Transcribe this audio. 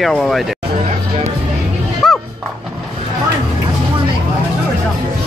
How well I do. Woo!